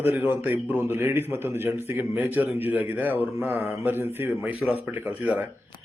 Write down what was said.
ಇರುವಂತ ಇಬ್ಬರು, ಒಂದು ಲೇಡೀಸ್ ಮತ್ತು ಒಂದು ಜೆಂಟ್ಸಿಗೆ ಮೇಜರ್ ಇಂಜುರಿ ಆಗಿದೆ. ಅವ್ರನ್ನ ಎಮರ್ಜೆನ್ಸಿ ಮೈಸೂರು ಹಾಸ್ಪಿಟಲ್ ಕಳಿಸಿದ್ದಾರೆ.